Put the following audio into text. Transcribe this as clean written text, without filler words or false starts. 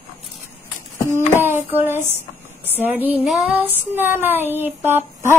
Miyerkules, sardinas na may papa.